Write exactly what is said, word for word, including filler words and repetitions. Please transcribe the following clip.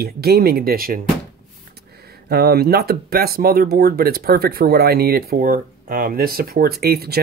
Gaming Edition. Um, not the best motherboard, but it's perfect for what I need it for. Um, this supports eighth gen.